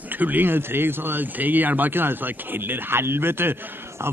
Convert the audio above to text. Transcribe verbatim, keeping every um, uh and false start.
Tulling, er treg, så er treg i jernbarken, her, så er kellerhelvete. Ja.